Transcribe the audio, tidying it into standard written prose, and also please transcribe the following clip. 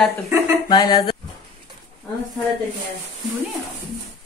Mayli. Ana salat ekan. Bu ne?